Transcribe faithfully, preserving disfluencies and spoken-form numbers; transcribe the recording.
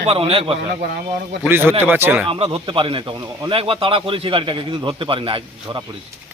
অনেকবার, অনেকবার। পুলিশ ধরতে পারছে না। আমরা ধরতে পারি না তখন। অনেকবার তাড়া করেছি গাড়িটাকে, কিন্তু ধরতে পারি না। আজ ধরা পড়েছে।